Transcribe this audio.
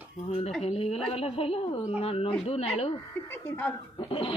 ହଁ, ଦେଖ, ହେଇଗଲା, ଗଲା, ସଇଲା। ନନ୍ଦୁ ନାଳୁ।